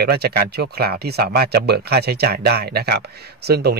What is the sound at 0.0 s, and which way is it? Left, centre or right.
Speech, right.